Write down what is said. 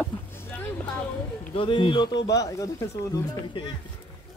Ikaw din niluto ba? Ikaw din nasunog.